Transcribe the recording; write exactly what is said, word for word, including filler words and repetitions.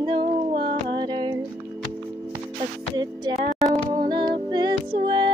No water, but sit down up this way.